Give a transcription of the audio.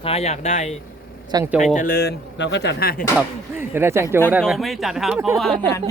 ค้าอยากได้ ช่างโจ ไทยเจริญเราก็จัดให้ ครับจะได้ช่างโจได้ไหม ช่างโจไม่จัดครับเพราะว่างาน